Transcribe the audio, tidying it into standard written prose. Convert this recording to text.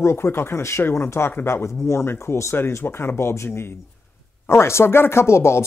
Real quick, I'll kind of show you what I'm talking about with warm and cool settings, what kind of bulbs you need. All right, so I've got a couple of bulbs.